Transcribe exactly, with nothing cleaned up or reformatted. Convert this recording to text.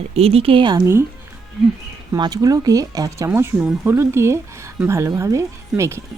এইদিকে আমি মাছগুলোকে এক চামচ নুন হলুদ দিয়ে ভালোভাবে মেখে।